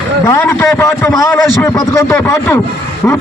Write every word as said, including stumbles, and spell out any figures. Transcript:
దానితో పాటు మహాలక్ష్మి పథకంతో పాటు.